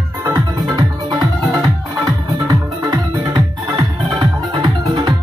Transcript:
(no speech)